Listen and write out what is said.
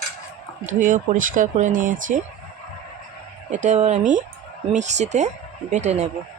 ধুয়েও পরিষ্কার করে নিয়েছি। এটা এবার আমি মিক্সিতে বেটে নেব।